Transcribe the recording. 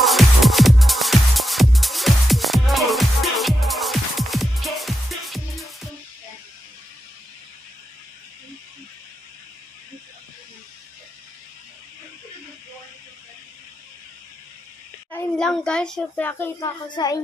Ayun lang guys, yung pinakita ko sa inyo.